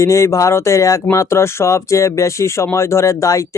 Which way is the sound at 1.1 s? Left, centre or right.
Left.